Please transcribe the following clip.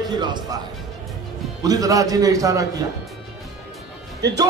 ही रास्ता है। उदित राज जी ने इशारा किया कि जो।